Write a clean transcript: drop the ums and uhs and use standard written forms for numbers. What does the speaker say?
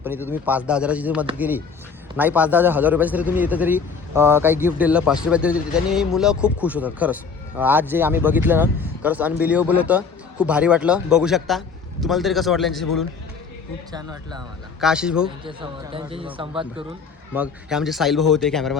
पण इथं तुम्ही 5-10 हजाराची जरी मदत केली नाही, 5-10 हजार, 1000 रुपयाची तरी तुम्ही इथं जरी काही गिफ्ट दिलं, 500 रुपये जरी दिले, त्यांनी मुलं खूप खुश होतात खरंच. आज जे आम्ही बघितलं ना, खरंच अनबिलिव्हेबल होतं, खूप भारी वाटलं. बघू शकता. तुम्हाला तरी कसं वाटलं यांच्याशी बोलून? खूप छान वाटलं आम्हाला. का आशिष भाऊ? त्यांच्याशी संवाद करून. मग हे आमचे साहिल भाऊ होते कॅमेरा.